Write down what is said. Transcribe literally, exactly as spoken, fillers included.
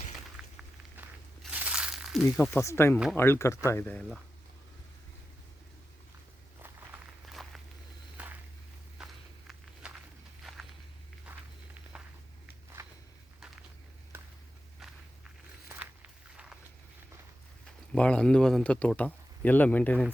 ಈಗ first time ಅಳ್ಳು ಕಟ್ತಾ ಇದೆ ಎಲ್ಲ. ಭಾಳ ಅಂದವಾದಂಥ ತೋಟ, ಎಲ್ಲ ಮೇಂಟೆನೆನ್ಸ್.